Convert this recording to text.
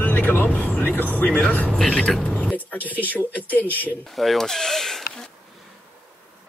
Lieke Lamp. Lieke, goedemiddag. Hey Lieke. Met artificial attention. Nee jongens.